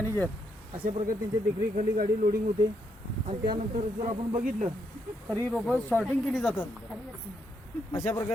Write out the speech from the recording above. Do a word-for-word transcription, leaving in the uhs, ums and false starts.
Manager अशा प्रकारे त्यांच्या देखरेखीखाली गाडी लोडिंग होते आणि त्यानंतर जर आपण बघितलं तर ही रोपं सॉर्टिंग केली जातात अशा प्रकारे.